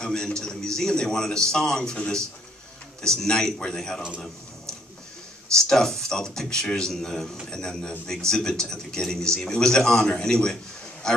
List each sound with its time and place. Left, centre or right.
0.0 s a man's voice: centre
3.0 s a man's voice: centre
5.5 s a man's voice: centre